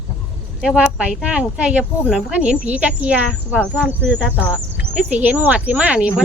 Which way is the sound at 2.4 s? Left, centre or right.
Centre.